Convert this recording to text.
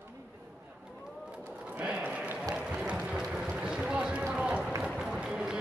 네, 실패로.